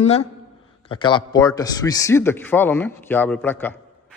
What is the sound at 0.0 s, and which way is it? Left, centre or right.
Speech, centre.